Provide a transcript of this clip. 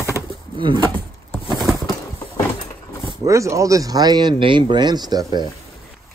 Where's all this high-end name brand stuff at?